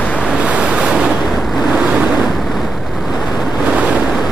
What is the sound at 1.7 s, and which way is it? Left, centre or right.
Waves, right.